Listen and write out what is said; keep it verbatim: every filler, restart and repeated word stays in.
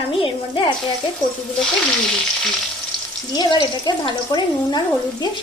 আমি এর মধ্যে একে একে কচুগুলোকে দিয়ে দিচ্ছি। দিয়ে এবার এটাকে ভালো করে নুন আর হলুদ দিয়ে।